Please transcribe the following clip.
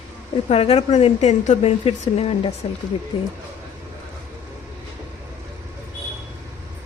ఇది పరగడుపున తింటే ఎంతో బెనిఫిట్స్ ఉన్నాయండి అసలు వీటి.